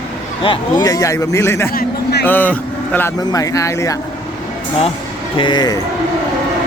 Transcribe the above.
เนี่ยถุงใหญ่ ๆ แบบนี้เลยนะ เออ ตลาดเมืองใหม่อายเลยอะ เนาะโอเค